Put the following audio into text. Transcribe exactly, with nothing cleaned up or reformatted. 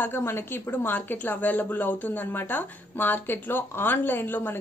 మనకి ఇప్పుడు మార్కెట్లో అవైలబుల్ అవుతుందన్నమాట. మార్కెట్లో ఆన్లైన్లో మనకి.